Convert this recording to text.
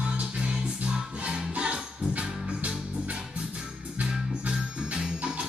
Can't stop that now.